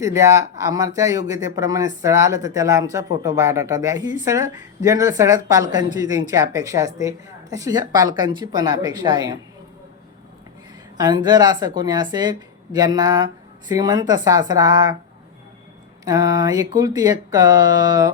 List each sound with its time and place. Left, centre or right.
0.0 s speech: centre
10.9 s speech: centre
16.0 s speech: centre